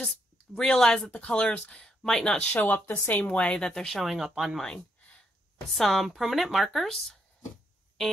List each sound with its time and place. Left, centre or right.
0.0 s speech: centre
2.3 s speech: left
3.4 s speech: centre
4.0 s speech: centre
4.6 s a sound: centre
5.7 s speech: centre
6.9 s speech: centre